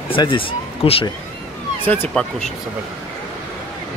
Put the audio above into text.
Садись, кушай. Сядь и покушай, собака.